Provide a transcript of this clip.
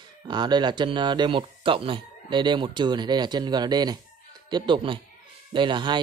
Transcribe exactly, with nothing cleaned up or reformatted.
À, đây là chân đê một cộng này, đây đê một trừ này, đây là chân giê en đê này. Tiếp tục này, đây là hai.